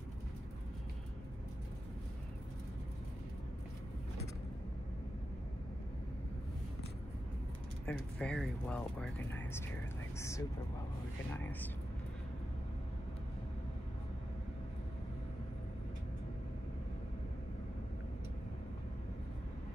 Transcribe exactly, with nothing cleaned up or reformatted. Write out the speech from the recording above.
They're very well organized here, like super well organized.